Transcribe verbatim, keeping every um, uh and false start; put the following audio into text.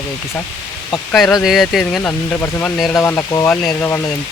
చూపిస్తా పక్కా. ఈరోజు ఏదైతే ఎందుకంటే హండ్రెడ్ పర్సెంట్ మనం నేరేడు వంద కోవాలి, నేరేడు వంద.